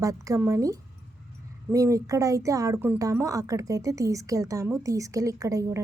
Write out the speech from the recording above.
బతుకమ్మని మేము ఎక్కడైతే ఆడుకుంటామో అక్కడికైతే తీసుకెళ్తాము. తీసుకెళ్ళి ఇక్కడ చూడండి.